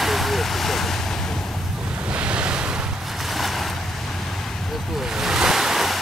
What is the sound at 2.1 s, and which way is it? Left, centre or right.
Waves, right.